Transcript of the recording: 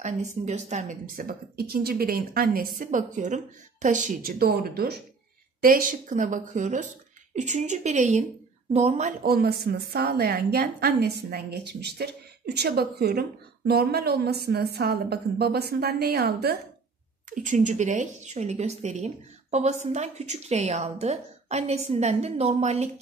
Annesini göstermedim size. Bakın ikinci bireyin annesi bakıyorum taşıyıcı, doğrudur. D şıkkına bakıyoruz. Üçüncü bireyin normal olmasını sağlayan gen annesinden geçmiştir. 3'e bakıyorum. Normal olmasını sağla. Bakın babasından neyi aldı? Üçüncü birey. Şöyle göstereyim. Babasından küçük R'yi aldı. Annesinden de normallik